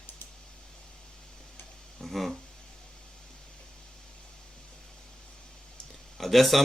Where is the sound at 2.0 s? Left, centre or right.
Centre.